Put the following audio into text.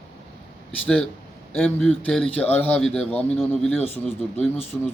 İşte en büyük tehlike Arhavi'de Vaminon'u biliyorsunuzdur, duymuşsunuzdur.